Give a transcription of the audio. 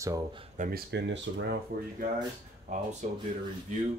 So let me spin this around for you guys. I also did a review.